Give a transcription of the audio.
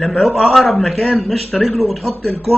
لما يبقى أقرب مكان مشط رجله وتحط الكورة.